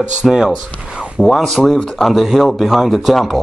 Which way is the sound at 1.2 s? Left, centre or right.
Centre.